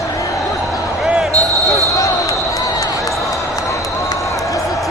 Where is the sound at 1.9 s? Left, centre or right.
Left.